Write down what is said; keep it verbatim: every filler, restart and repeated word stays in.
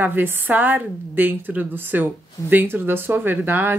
Atravessar dentro do seu, dentro da sua verdade.